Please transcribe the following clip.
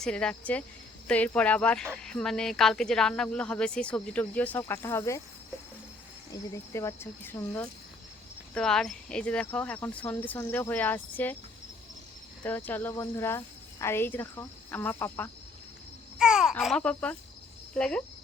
সেরে রাখছে। তো এরপরে আবার মানে কালকে যে রান্নাগুলো হবে সেই সবজি টবজিও সব কাটা হবে। এই যে দেখতে পাচ্ছ কি সুন্দর। তো আর এই যে দেখো এখন সন্ধে সন্ধে হয়ে আসছে। তো চলো বন্ধুরা, আর এই যে দেখো আমার পাপা, আমার পাপা লাগে।